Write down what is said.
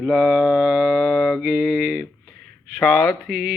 লাগে। সাথী।